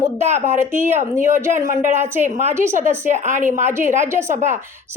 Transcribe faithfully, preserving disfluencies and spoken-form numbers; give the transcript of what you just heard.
मुद्दा भारतीय नियोजन मंडळाचे माजी सदस्य आणि माजी राज्यसभा.